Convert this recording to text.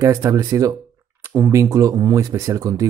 Que ha establecido un vínculo muy especial contigo.